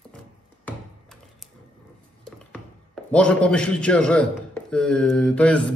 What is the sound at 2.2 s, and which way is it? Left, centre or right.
A man's voice, centre.